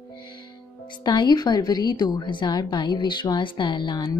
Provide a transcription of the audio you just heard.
27 फरवरी 2022 विश्वास दा ऐलान।